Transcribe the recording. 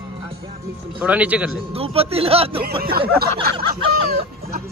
थोड़ा नीचे कर ले। धूपत्ती ला, धूपत्ती।